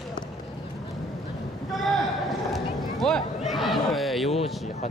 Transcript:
おい。幼児。